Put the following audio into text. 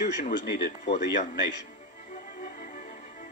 Was needed for the young nation.